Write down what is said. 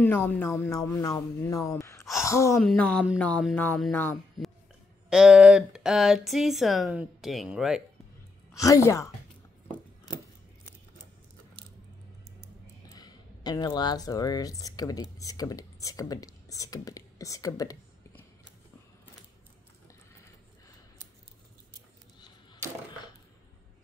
Nom nom nom nom nom. Hom nom nom nom nom. I see something, right? Hiya! And the last word, Skibidi, Skibidi, Skibidi, Skibidi, Skibidi.